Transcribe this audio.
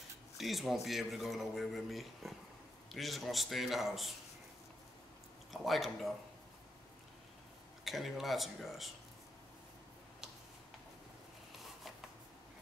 These won't be able to go nowhere with me. They're just gonna stay in the house. I like them though. I can't even lie to you guys.